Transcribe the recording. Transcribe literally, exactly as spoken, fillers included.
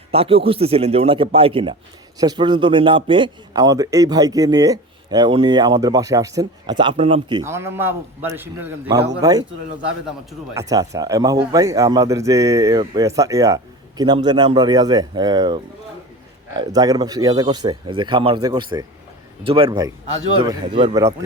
তাকেও খুঁজতেছিলেন যে ওনাকে পায় কিনা। শেষ পর্যন্ত উনি না পেয়ে আমাদের এই ভাইকে নিয়ে আহ, উনি আমাদের বাসায় আসছেন। আচ্ছা, আপনার নাম কি? আমার নাম মাহবুব, বাড়ি শিমরালকান্দি। মাহবুব ভাই? জাবেদ আমার ছোট ভাই। আচ্ছা আচ্ছা, এ, মাহবুব ভাই, আমাদের যে এ, এ, সা- ইয়া কি নাম যেন আমরা রিয়াজে এ, জাগের ব্যবসা ইয়া যে করছে, যে খামার যে করছে, জুবাইর ভাই। হ্যাঁ, জুবাইর জুবাইর, হ্যাঁ, জুবাইর ভাই রাত।